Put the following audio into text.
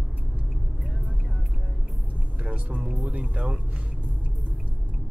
O trânsito muda, então.